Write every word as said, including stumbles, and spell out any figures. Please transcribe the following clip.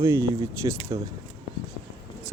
Її відчистили.